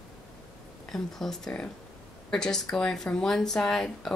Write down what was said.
and pull through. We're just going from one side